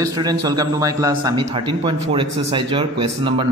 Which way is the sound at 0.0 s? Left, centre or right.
Centre.